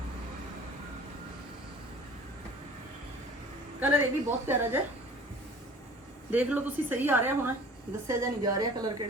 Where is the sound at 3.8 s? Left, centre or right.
Centre.